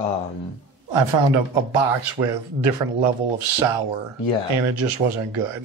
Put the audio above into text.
I found a box with different level of sour. Yeah. And it just wasn't good.